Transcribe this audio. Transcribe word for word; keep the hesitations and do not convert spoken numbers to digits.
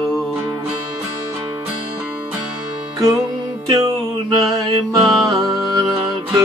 Kung tunay man ako.